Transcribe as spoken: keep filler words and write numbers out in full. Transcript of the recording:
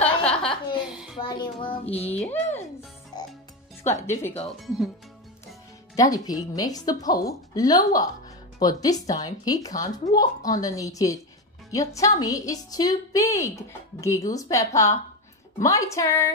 Yes. It's quite difficult. Daddy Pig makes the pole lower, but this time he can't walk underneath it. Your tummy is too big, giggles Peppa. My turn.